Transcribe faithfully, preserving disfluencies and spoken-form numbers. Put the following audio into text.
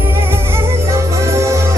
ลง